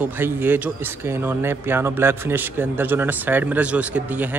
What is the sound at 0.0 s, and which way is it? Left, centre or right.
Speech, centre.